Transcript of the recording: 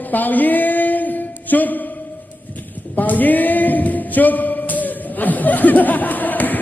เป่ายิงฉุบ เป่ายิงฉุบ.